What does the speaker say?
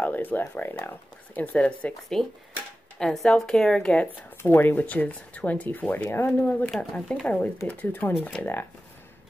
left right now instead of 60. And self-care gets 40, which is 20 40. I knew I was like, I think I always get two 20s for that.